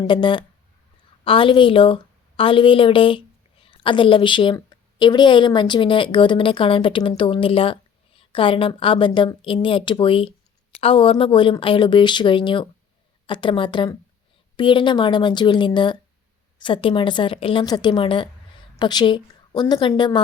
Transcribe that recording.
ഉണ്ടെന്ന്. ആലുവയിലോ? ആലുവയിലെവിടെ? അതല്ല വിഷയം. എവിടെയായാലും മഞ്ജുവിന് ഗൗതമനെ കാണാൻ പറ്റുമെന്ന് തോന്നുന്നില്ല. കാരണം ആ ബന്ധം എന്നേ അറ്റുപോയി. ആ ഓർമ്മ പോലും അയാൾ ഉപേക്ഷിച്ചു കഴിഞ്ഞു. അത്രമാത്രം പീഡനമാണ് മഞ്ജുവിൽ നിന്ന്. സത്യമാണ് സാർ, എല്ലാം സത്യമാണ്. പക്ഷേ ഒന്ന് കണ്ട്.